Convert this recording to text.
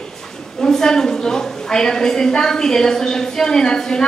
Un saluto ai rappresentanti dell'Associazione Nazionale.